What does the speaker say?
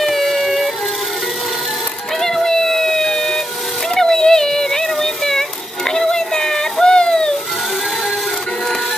I'm gonna win! I'm gonna win! I'm gonna win that! I'm gonna win that! Woo!